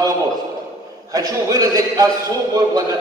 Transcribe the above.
Новогорска. Хочу выразить особую благодарность.